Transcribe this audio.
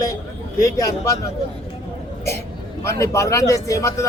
కేటీఆర్ బదనాం చేయాలి. మరి నీ బదనాం చేస్తే ఏమవుతుంది?